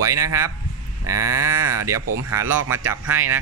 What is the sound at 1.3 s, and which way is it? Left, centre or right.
Speech, right.